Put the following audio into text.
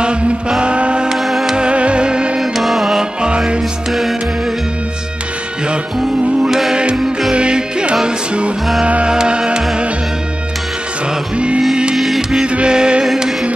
Päevapaistes ja kuulen kõikjal su häält. Sa viibid veel.